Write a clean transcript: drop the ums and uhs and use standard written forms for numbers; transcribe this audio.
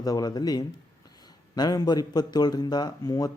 ಹೊಲದಲ್ಲಿ ನವೆಂಬರ್ 27ರಿಂದ 30.